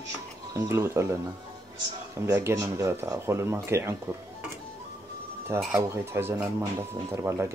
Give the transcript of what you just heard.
ክንግልብጦ ኣለና። ከምዚኣ ጌርና ንገልብጣ ከሎ ድማ ከይዕንኩር፣ እታ ሓዊ ከይትሕዘና ድማ እንተርባላ።